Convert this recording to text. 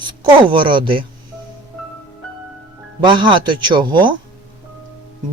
Сковороди. Багато чого.